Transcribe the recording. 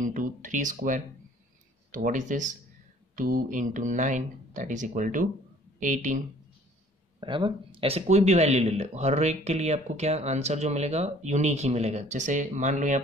Into 3 square. तो what is this? 2 into 9, that is equal to 18, बराबर। ऐसे कोई भी वैल्यू ले लो, हर एक के लिए आपको क्या आंसर जो मिलेगा यूनिक ही मिलेगा। जैसे मान लो यहाँ।